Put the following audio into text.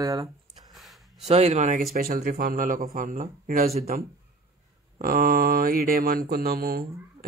కదా. సో ఇది మనకి స్పెషల్ 3 ఫార్ములాలో ఒక ఫార్ములా. ఈరోజు చూద్దాం. ఈడేమనుకుందాము?